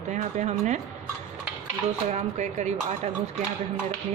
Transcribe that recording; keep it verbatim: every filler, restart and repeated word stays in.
तो यहाँ पे हमने दो सौ ग्राम के करीब आटा गूँथ के यहाँ पे हमने रख लिया।